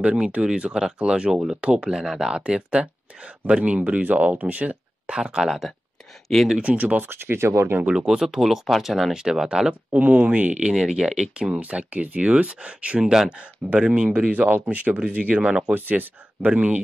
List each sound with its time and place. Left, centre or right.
0.0 s speech: right
3.6 s speech: right
5.2 s speech: centre
7.0 s speech: right
8.1 s speech: centre
9.1 s speech: centre
9.9 s speech: right
10.7 s speech: centre
11.4 s speech: right
13.0 s speech: centre
13.7 s speech: right
15.6 s speech: right
16.4 s speech: right